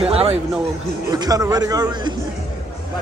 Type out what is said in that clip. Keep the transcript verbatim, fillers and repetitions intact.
I don't even know what we. What kind of wedding are we?